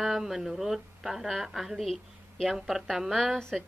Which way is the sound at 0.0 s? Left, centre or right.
Centre.